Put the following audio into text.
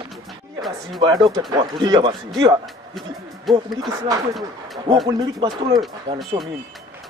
Tulia basi bwana dokta, tulia basi. Ndio. Hivi wewe kumiliki silaha kweli wewe? Wewe kumiliki bastola wewe? Hapana, sio mimi.